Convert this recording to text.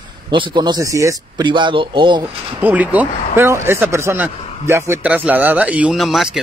No se conoce si es privado o público, pero esta persona ya fue trasladada y una más que.